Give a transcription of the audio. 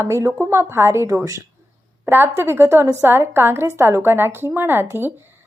સામે લોકોમાં ભારે રોષ. પ્રાપ્ત વિગતો અનુસાર, કાંકરેજ તાલુકાના ખીમાણાથી